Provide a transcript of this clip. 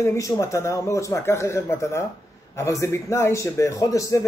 למישהו מתנה, אומר לו, תשמע, קח רכב מתנה, אבל זה בתנאי שבחודש זה.